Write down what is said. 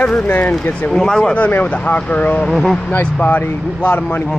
Every man gets it. When you see another man with a hot girl, nice body, a lot of money.